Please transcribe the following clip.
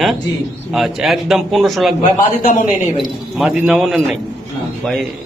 হ্যাঁ। জি। আচ্ছা, একদম 1500 লাগবে। ভাই, মাদির দামও নেই নেই ভাই। মাদির নামও নেন নাই ভাই।